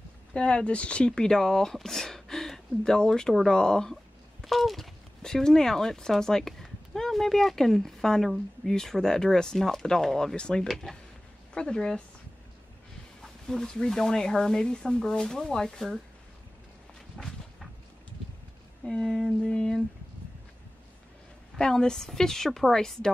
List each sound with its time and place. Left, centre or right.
0.3 s speech: centre
13.2 s speech: centre
17.2 s a sound: centre
18.9 s speech: centre
21.5 s speech: centre